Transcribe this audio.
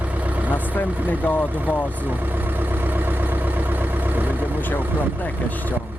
Następny do odwozu. To będzie musiał plantekę ściągnąć.